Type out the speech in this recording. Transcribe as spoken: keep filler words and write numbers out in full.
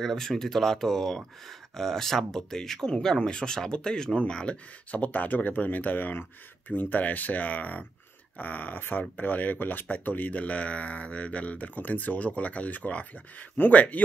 L'avessero intitolato uh, Sabotage. Comunque hanno messo Sabotage, normale, sabotaggio, perché probabilmente avevano più interesse a, a far prevalere quell'aspetto lì del, del, del contenzioso con la casa discografica. Comunque io